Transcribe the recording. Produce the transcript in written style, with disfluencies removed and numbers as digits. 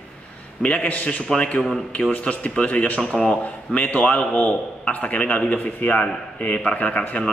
Mira que se supone que estos tipos de vídeos son como meto algo hasta que venga el vídeo oficial para que la canción no.